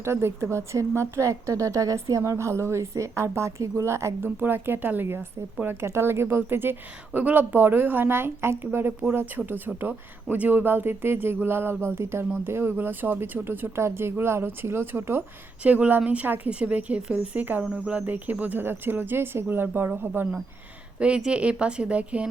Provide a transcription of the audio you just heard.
দেখতে পাচ্ছেন মাত্র একটা ডাটা গাছই আমার ভালো হয়েছে, আর বাকিগুলা একদম পুরা কেটা লেগে আছে। পুরা কেটা লেগে বলতে যে ওইগুলো বড়ই হয় নাই, একেবারে পুরা ছোট ছোট। ওই যে ওই বালতিতে যেগুলা লাল বালতিটার মধ্যে ওইগুলো সবই ছোট ছোট, আর যেগুলো আরও ছিল ছোট সেগুলো আমি শাক হিসেবে খেয়ে ফেলছি, কারণ ওইগুলো দেখে বোঝা যাচ্ছিল যে সেগুলো আর বড় হবার নয়। তো এই যে এ পাশে দেখেন।